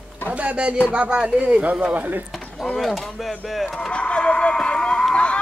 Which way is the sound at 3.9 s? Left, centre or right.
Left.